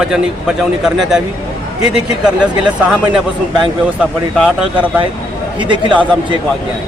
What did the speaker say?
बजावणी करण्यात यावी. ते देखील करण्यास गेल्या 6 महिन्यापासून बँक व्यवस्थापन टाळाटाळ करत आहेत. ही देखील आज आमची एक मागणी आहे.